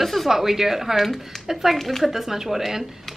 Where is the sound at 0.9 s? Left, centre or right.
Centre.